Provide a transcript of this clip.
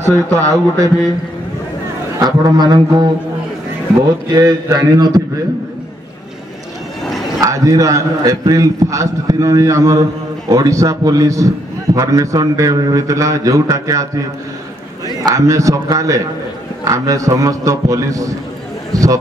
ସହିତ ଆଉ ଗୋଟେ ବି ଆପଣମାନଙ୍କୁ ବହୁତ କିଏ ଜାଣିନଥିବେ, ଆଜିର ଏପ୍ରିଲ 1 ଦିନ ହିଁ ଆମର ଓଡ଼ିଶା police formation day ହୋଇଥିଲା, ଯେଉଁଟାକି ଆଜି ଆମେ ସକାଳେ ଆମେ ସମସ୍ତ ପୋଲିସ।